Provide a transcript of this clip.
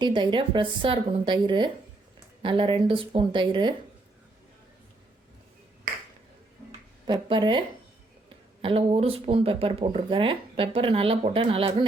தயிரை ஃப்ரெஷ்ஷாக இருக்கணும். தயிர் நல்லா 2 ஸ்பூன் தயிர், பெப்பரு நல்லா 1 ஸ்பூன் பெப்பர் போட்டிருக்கிறேன். பெப்பரை நல்லா போட்டால் நல்லாயிருக்கும்.